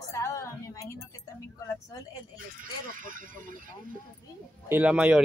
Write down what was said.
Sábado, me imagino que también colapsó el estero, porque como le caen muchos ríos. Y la mayoría.